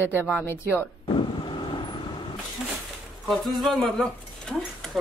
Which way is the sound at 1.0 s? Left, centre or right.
Left.